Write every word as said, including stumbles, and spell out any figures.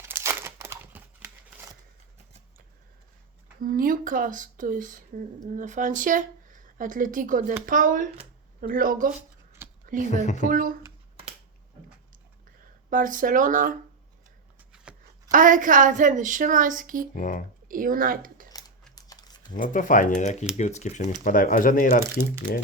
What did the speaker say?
Newcastle to jest na fancie. Atletico de Paul, logo Liverpoolu, Barcelona, A E K Ateny Szymański No. i United. No to fajnie, jakieś greckie przynajmniej wpadają. A żadnej rarki, nie?